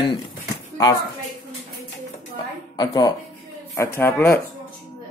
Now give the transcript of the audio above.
I've got a tablet.